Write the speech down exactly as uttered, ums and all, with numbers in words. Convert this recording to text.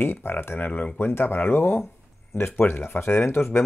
Y para tenerlo en cuenta para luego, después de la fase de eventos vemos